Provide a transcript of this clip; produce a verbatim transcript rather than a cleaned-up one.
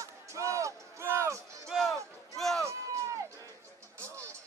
Bo, bo, bo, bo.